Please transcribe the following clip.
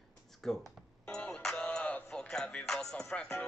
Let's go. Folk här vill vara som Frank.